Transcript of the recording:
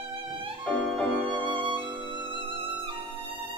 (no speech)